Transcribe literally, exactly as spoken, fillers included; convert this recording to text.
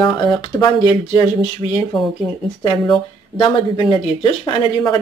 قطبان ديال الدجاج مشويين، فممكن نستعملوا ضامه البنه ديال الدجاج. فأنا اليوم غادي.